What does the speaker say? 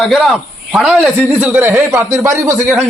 গ্রাম ফাড়া হইলেছি মিছিল করে, হেই প্রার্থীর বাড়ির বসে।